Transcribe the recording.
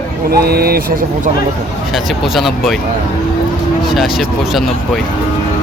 উনি 795। 795, 795।